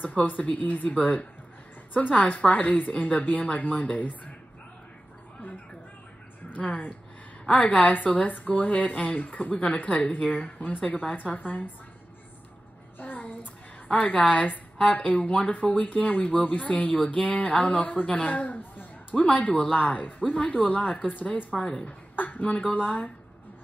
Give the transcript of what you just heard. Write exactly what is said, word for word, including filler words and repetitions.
Supposed to be easy, but sometimes Fridays end up being like Mondays. Okay. All right. All right, guys. So let's go ahead and we're gonna cut it here. Wanna say goodbye to our friends? Bye. All right, guys. Have a wonderful weekend. We will be seeing you again. I don't know if we're gonna... We might do a live. We might do a live because today's Friday. You wanna go live?